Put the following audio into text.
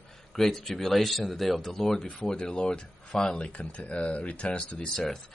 Great Tribulation, the day of the Lord, before the Lord finally returns to this earth.